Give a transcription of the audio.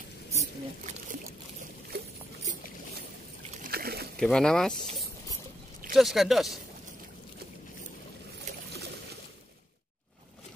Gimana, Mas? Jos gandos.